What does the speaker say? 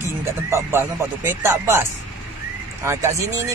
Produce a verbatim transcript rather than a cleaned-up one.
Kat tempat bas, nampak tu petak bas. Ha, kat sini ni.